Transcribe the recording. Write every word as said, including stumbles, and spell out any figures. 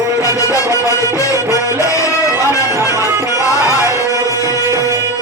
जब पढ़ के भोले मन नमः शिवाय।